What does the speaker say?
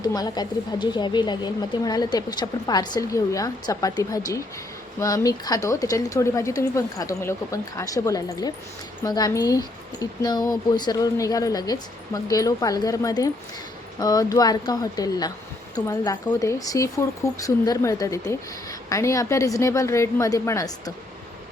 तुम्हाला काहीतरी भाजी घ्यावी लागेल. मग ते म्हणाले, त्यापेक्षा आपण पार्सल घेऊया चपाती भाजी, मग मी खातो त्याच्यातली थोडी भाजी, तुम्ही पण खा, तुम्ही लोक पण खा, असे बोलायला लागले. मग आम्ही इथनं बोईसरवरून निघालो लगेच. मग गेलो पालघरमध्ये द्वारका हॉटेलला. तुम्हाला दाखवते, सी फूड खूप सुंदर मिळतं तिथे आणि आपल्या रिझनेबल रेटमध्ये पण असतं.